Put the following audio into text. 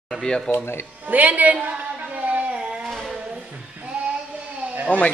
To be up all night. Landon. Oh my.